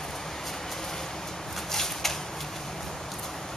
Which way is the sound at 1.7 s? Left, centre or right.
Centre.